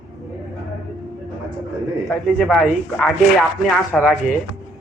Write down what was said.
আচ্ছা, তাহলে তাইলে যে ভাই, আগে আপনি আসার আগে।